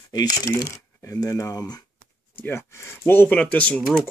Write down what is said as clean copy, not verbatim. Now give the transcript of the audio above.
HD. And then, yeah, we'll open up this one real